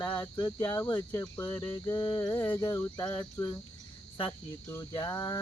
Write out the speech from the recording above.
त्याव छपर ग गवताच, साक्षी तुझ्या.